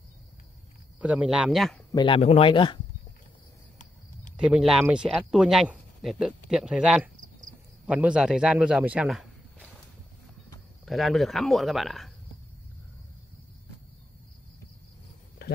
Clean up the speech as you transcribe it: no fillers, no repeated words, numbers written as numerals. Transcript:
Bây giờ mình làm nhá, mình làm mình không nói nữa. Thì mình làm mình sẽ tua nhanh để tiện thời gian. Còn bây giờ thời gian bây giờ mình xem nào. Thời gian bây giờ khá muộn các bạn ạ. Thời